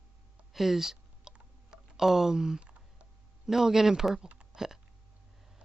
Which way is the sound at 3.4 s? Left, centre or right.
Centre.